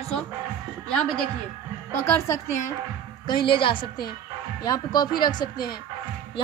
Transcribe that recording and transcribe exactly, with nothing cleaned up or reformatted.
सौ। यहाँ पे देखिए पकड़ सकते हैं, कहीं ले जा सकते हैं, यहाँ पे कॉफ़ी रख सकते हैं।